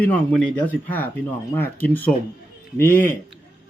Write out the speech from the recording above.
พี่น้องมื้อนี้เดี๋ยวสิพาพี่น้องมากินส้มนี่